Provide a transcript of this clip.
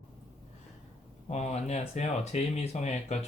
안녕하세요. 제이미 성형외과.